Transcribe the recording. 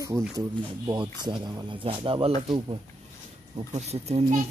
फूल तोड़ना है बहुत ज़्यादा वाला तो ऊपर ऊपर से तोड़ने।